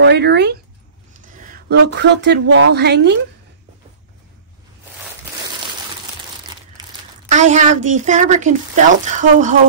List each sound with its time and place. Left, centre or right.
0.0 s a woman's voice: right
1.1 s a sound: right
2.0 s a woman's voice: right
7.2 s a woman's voice: right